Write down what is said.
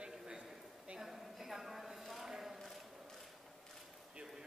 Thank you. Thank you. Pick up where I left off? Yeah, we.